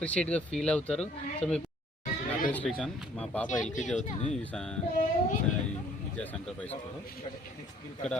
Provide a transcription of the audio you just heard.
అప్రిషియేట్గా feel అవుతారు. So మీ నా పేరు శ్రీకాంత్. మా పాప ఎల్కేజీ అవుతుంది ఈ విద్యా సంకల్ప హై స్కూల్లో. ఇక్కడ.